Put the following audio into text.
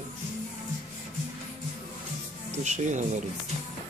Туши, говорю.